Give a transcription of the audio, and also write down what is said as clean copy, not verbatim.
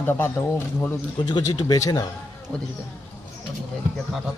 দাও, বাদ দাও, ও হলুদ। কচি কচি একটু বেছে নাও। ওদিকে দাও, ওদিকে, এদিকে কাটা।